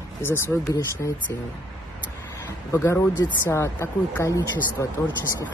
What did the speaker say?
за свое грешное тело. Богородица такое количество творческих